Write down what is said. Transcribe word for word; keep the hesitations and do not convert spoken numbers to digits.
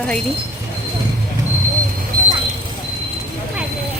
হয়নি।